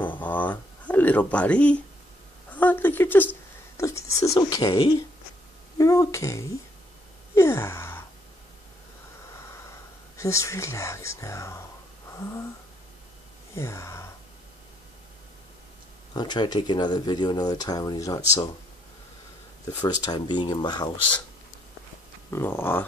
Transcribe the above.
Aw, hi little buddy. Huh? Look, you're just, look, this is okay. You're okay. Yeah. Just relax now. Huh? Yeah. I'll try to take another video another time when he's not so, the first time being in my house. Aw.